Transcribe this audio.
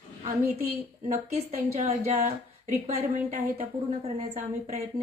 आम्ही ती नक्कीच त्यांच्या ज्या रिक्वायरमेंट आहे त्या पूर्ण करण्याचा आम्ही प्रयत्न.